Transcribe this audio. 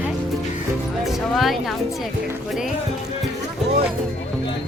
সবাই নামছে এক এক করে।